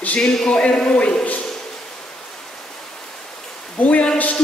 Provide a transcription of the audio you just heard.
Željko Ernojić, Bojan.